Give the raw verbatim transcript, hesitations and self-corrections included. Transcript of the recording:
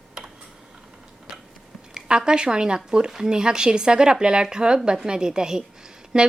आकाशवाणी नागपूर, नेहा क्षीरसागर आपल्याला ठळक बातम्या देत आहे. नवी.